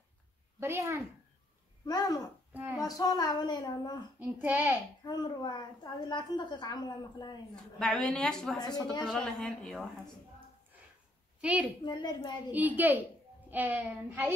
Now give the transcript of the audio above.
Baryahan. Maamo, waa soo laabanaynaa no. Intee? Hal mar waa adi 20 daqiiqa camal aan maqnaanaynaa. Bacweynayaashii waxaas soo dadala lahayn iyo waxaas. Fiiri. Meel dheer ma aadin. Iigey maxaa.